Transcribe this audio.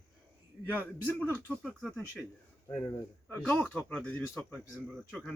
Ya bizim buradaki toprak zaten şey ya. Aynen öyle. Kavak toprağı dediğimiz toprak bizim burada. Çok hani.